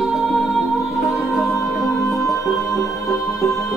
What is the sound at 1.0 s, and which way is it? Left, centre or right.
Music, centre.